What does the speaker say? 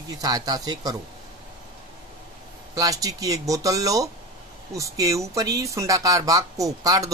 की सहायता से करो। प्लास्टिक की एक बोतल लो, उसके ऊपरी सुंडाकार भाग को काट दो।